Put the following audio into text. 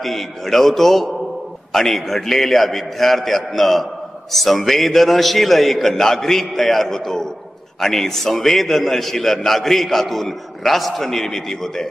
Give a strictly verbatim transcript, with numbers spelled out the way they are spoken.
घडवतो आणि घडलेल्या विद्यार्थ्यातनं संवेदनशील एक नागरिक तयार होतो आणि संवेदनशील नागरिकातून राष्ट्रनिर्मिती होते.